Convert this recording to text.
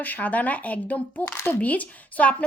সাদা না, একদম পোক্ত বীজ। সো আপনার